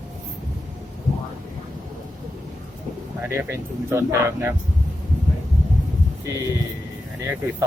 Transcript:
อันนี้เป็นชุมชนเดิมนะครับ ที่ อันนี้ก็คือซ